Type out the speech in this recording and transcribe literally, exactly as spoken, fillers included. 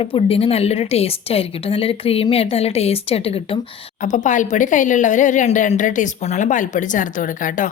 Pudding നല്ലൊരു taste ആയിരിക്കും കേട്ടോ. നല്ലൊരു ക്രീമി ആയിട്ട് നല്ല ടേസ്റ്റ് ആയിട്ട് കിട്ടും. അപ്പോൾ പാൽപ്പൊടി കയ്യിലുള്ളവർ ഒരു രണ്ട് രണ്ടര ടീസ്പൂണോളം പാൽപ്പൊടി ചേർത്ത് കൊടുക്കുക കേട്ടോ.